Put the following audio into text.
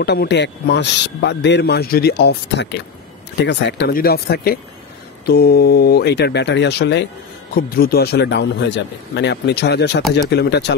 মোটামুটি 1 মাস বা 1.5 মাস যদি অফ থাকে, ঠিক আছে, একটানা যদি অফ থাকে, তো এইটার ব্যাটারি আসলে খুব দ্রুত আসলে ডাউন হয়ে যাবে। মানে আপনি 6000 7000 কিলোমিটার।